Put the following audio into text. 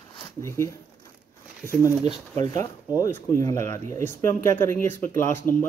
देखिए इसे मैंने जस्ट पलटा और इसको यहाँ लगा दिया। इस पर हम क्या करेंगे, इस पर क्लास नंबर।